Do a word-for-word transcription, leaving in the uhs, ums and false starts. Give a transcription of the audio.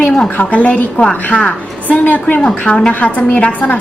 รีมของเขากันเลยดีกว่าค่ะ ซึ่งเนื้อครีมของเขานะคะ จะมีลักษณะ